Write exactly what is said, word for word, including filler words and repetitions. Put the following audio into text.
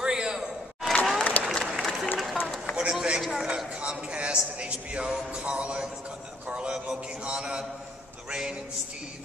I want to thank uh, Comcast and H B O, Carla, Carla Mokihana, Lorraine and Steve.